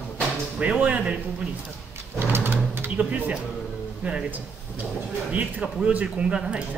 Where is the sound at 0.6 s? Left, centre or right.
Right.